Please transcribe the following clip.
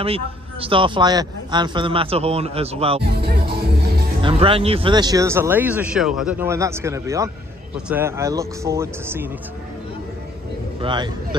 Starflyer and from the Matterhorn as well. And brand new for this year, there's a laser show. I don't know when that's going to be on, but I look forward to seeing it. Right, the